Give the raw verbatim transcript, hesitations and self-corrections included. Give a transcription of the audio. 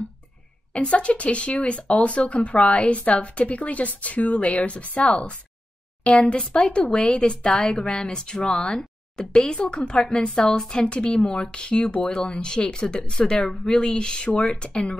And such a tissue is also comprised of typically just two layers of cells. And despite the way this diagram is drawn, the basal compartment cells tend to be more cuboidal in shape, so, the, so they're really short and